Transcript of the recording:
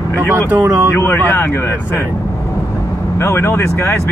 91. You were young then. Sì. No, we know these guys.